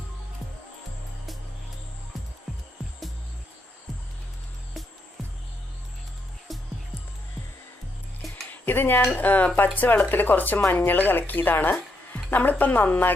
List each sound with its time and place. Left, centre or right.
8.5 s speech: left